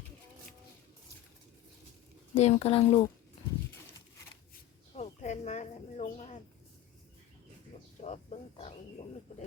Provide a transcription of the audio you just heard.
เดมกำลังลุก โอ้แทนมาแล้วมันลงมา จอบเบิ่งเต่าบ่มีผู้ใด